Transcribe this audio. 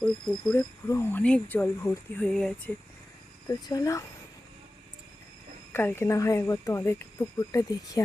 ওই পুকুরে পুরো অনেক জল ভর্তি হয়ে গেছে। তো চলো কালকে না হয় একবার তোমাদেরকে পুকুরটা দেখিয়ে।